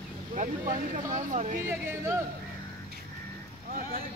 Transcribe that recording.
खाली पानी का नाम मारे।